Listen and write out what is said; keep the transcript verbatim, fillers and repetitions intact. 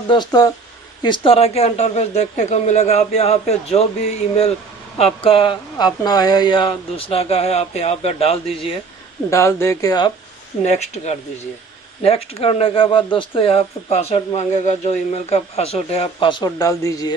दोस्तों इस तरह के इंटरफेस देखने को मिलेगा। आप यहाँ पे जो भी ईमेल आपका अपना है या दूसरा का है आप यहाँ पे डाल दीजिए। डाल दे के आप नेक्स्ट कर दीजिए। नेक्स्ट करने के बाद दोस्तों यहाँ पे पासवर्ड मांगेगा, जो ईमेल का पासवर्ड है आप पासवर्ड डाल दीजिए।